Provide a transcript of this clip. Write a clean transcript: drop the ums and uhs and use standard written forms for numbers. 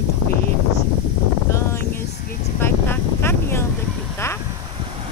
Verde, montanhas, e a gente vai estar caminhando aqui, tá?